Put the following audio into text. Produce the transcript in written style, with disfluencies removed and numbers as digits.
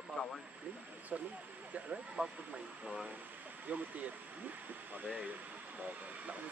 បោកនេះសុននេះចាក់ហើយបោកទឹកមិញយកមកទៀត អត់ទេបោក។ ដាក់។